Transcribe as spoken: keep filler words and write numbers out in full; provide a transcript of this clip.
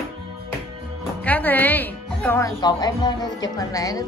Cái thì coi cột em lên đây chụp hình lại.